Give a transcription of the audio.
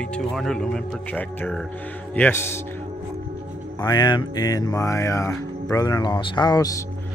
200 lumen projector. Yes, I am in my brother-in-law's house.